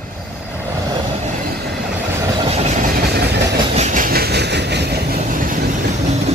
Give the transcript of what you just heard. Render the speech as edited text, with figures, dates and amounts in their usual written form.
(no speech)